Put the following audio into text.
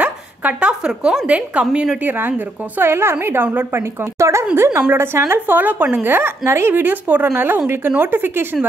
Cut off இருக்கும், தென் community rank இருக்கும். So எல்லாருமே டவுன்லோட் பண்ணிக்கோங்க. தொடர்ந்து நம்மளோட சேனல் ஃபாலோ பண்ணுங்க. நிறைய வீடியோஸ் போடுறதுனால உங்களுக்கு நோட்டிஃபிகேஷன்.